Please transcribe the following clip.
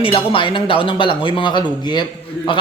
Nila kumain ng dahon ng balangoy, mga kalugit.